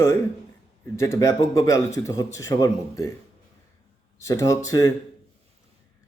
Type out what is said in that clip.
যেটা ব্যাপকভাবে আলোচিত হচ্ছে সবার মধ্যে, সেটা হচ্ছে।